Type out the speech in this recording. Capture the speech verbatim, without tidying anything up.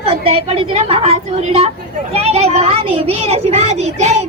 పొద్దై పొడిచిన మహాసూర్యుడా. జై భవానీ వీర శివాజీ జై.